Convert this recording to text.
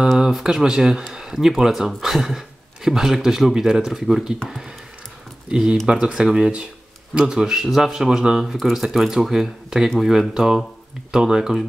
W każdym razie nie polecam. Chyba że ktoś lubi te retrofigurki i bardzo chce go mieć. No cóż, zawsze można wykorzystać te łańcuchy. Tak jak mówiłem, to na jakąś